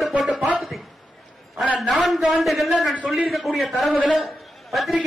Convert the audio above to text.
போட்டு பார்த்துட்டீங்க. ஆனா 4 ஆண்டுகள்ல நான் சொல்லியிருக்கக்கூடிய தரவுகளை பத்திரிகை.